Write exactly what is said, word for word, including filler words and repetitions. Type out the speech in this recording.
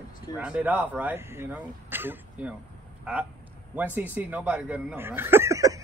Round it off, right? You know, you know, I, one C C, nobody's gonna know, right?